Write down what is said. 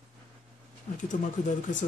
Aqui tomar cuidado com essa.